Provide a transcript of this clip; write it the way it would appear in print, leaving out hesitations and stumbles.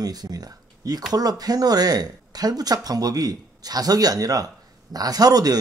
있습니다. 이 컬러 패널의 탈부착 방법이 자석이 아니라 나사로 되어